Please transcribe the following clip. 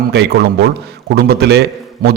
കൈക്കൊള്ളുമ്പോൾ കുടുംബത്തിലെ